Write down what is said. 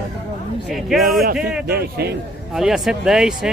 Quem quer 80, 110, 100. Ali é 110, 100.